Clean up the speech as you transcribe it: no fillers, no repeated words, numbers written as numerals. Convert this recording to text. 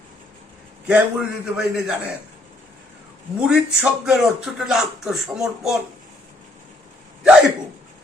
কে মুরিদ হতে পারি না জানেন? মুরিদ শব্দের অর্থটা হলো আত্মসমর্পণ। যাই হোক।